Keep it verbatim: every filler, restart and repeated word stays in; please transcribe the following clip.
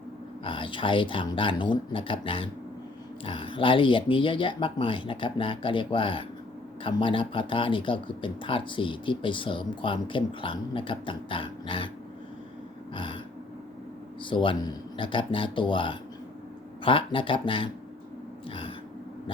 ใช้ทางด้านนู้นนะครับนะ รายละเอียดมีเยอะแยะมากมายนะครับนะก็เรียกว่า คำว่านะพัทธะนี่ก็คือเป็นธาตุสี่ที่ไปเสริมความเข้มขลังนะครับต่างๆนะ ส่วนนะครับนะตัว พระนะครับนะ